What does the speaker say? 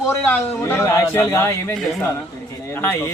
Actual గా ఏమేం చేస్తాను?